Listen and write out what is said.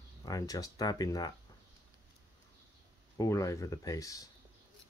I'm just dabbing that all over the piece.